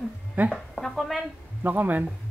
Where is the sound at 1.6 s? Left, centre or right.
Right.